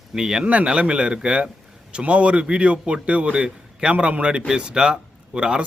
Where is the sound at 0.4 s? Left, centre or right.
Right.